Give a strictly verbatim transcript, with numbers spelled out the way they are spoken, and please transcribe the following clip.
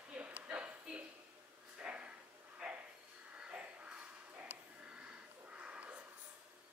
Heel. No, heel. Back. Back. Back. Back. Good.